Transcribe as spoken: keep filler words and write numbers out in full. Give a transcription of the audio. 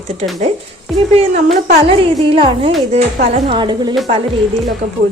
എടുത്തിട്ടുണ്ട്. ഇനിയിപ്പോൾ നമ്മൾ പല രീതിയിലാണ് ഇത്, പല നാടുകളിൽ പല രീതിയിലൊക്കെ.